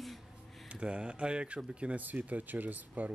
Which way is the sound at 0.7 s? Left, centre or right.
Right.